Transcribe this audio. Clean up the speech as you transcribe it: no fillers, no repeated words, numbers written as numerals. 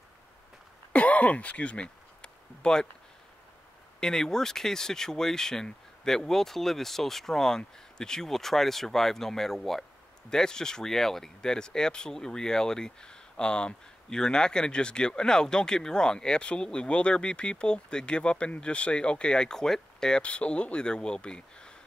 Excuse me. But in a worst case situation, that will to live is so strong that you will try to survive no matter what. That's just reality. That is absolutely reality. You're not going to just give. No, don't get me wrong. Absolutely. Will there be people that give up and just say, okay, I quit? Absolutely there will be.